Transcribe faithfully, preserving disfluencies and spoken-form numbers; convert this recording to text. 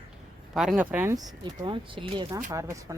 பாருங்கள் ஃப்ரெண்ட்ஸ், இப்போ சில்லியை தான் ஹார்வெஸ்ட் பண்ண.